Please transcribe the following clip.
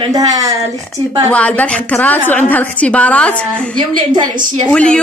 عندها الاختبار. والبارح قرات وعندها الاختبارات. اليوم اللي عندها العشية. واليوم.